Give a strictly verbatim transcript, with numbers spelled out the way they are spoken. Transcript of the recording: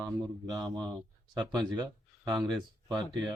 ఆర్మూర్ గ్రామ సర్పంచ్గా కాంగ్రెస్ పార్టీ.